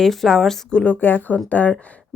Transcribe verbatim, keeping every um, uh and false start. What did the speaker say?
এই ফ্লাওয়ার্সগুলোকে এখন তার।